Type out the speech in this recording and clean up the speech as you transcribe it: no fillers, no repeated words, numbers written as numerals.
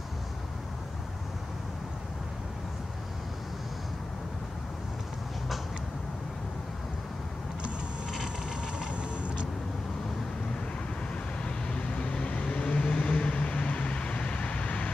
(no speech)